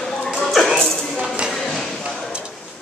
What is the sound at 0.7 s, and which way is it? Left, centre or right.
Music, centre.